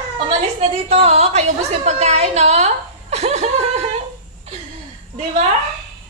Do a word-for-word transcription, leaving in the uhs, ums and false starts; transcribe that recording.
Umalis na dito, oh. Kaya ubos yung pagkain, oh. Di ba?